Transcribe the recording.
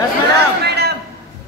Yes, madam.